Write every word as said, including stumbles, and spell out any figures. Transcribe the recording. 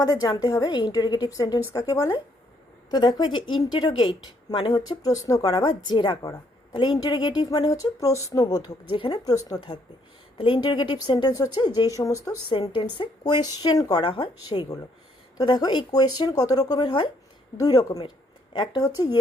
আমাদের জানতে হবে এই ইন্টারোগেটিভ সেন্টেন্স কাকে বলে। তো দেখো, এই যে ইন্টারোগেট মানে হচ্ছে প্রশ্ন করা বা জেরা করা। তাহলে ইন্টারোগেটিভ মানে হচ্ছে প্রশ্নবোধক, যেখানে প্রশ্ন থাকবে। তাহলে ইন্টারোগেটিভ সেন্টেন্স হচ্ছে যেই সমস্ত সেন্টেন্সে কোয়েশ্চেন করা হয় সেইগুলো। তো দেখো, এই কোয়েশ্চেন কত রকমের হয়? দুই রকমের। একটা হচ্ছে।